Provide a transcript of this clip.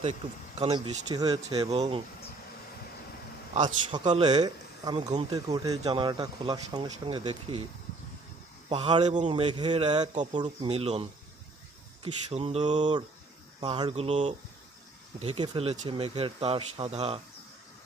একটুখানি বৃষ্টি হয়েছে এবং আজ সকালে আমি ঘুম থেকে উঠে জানালাটা খোলার সঙ্গে সঙ্গে দেখি পাহাড় এবং মেঘের এক অপরূপ মিলন। কি সুন্দর পাহাড়গুলো ঢেকে ফেলেছে মেঘের তার সাদা।